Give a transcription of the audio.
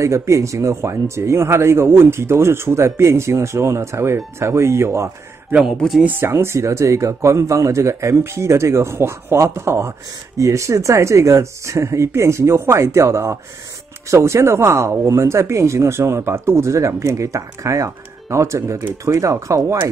一个变形的环节，因为它的一个问题都是出在变形的时候呢才会有啊，让我不禁想起了这个官方的这个 MP 的这个花豹啊，也是在这个一变形就坏掉的啊。首先的话啊，我们在变形的时候呢，把肚子这两片给打开啊，然后整个给推到靠外。